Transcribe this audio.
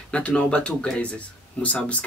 Na tunaomba tu guys msubscribe.